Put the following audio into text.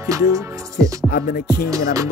Can do. I've been a king and I've been.